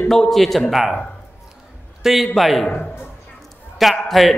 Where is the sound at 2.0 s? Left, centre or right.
Centre.